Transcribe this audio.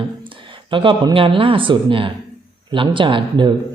แล้วก็ผลงานล่าสุดเนี่ย หลังจาก The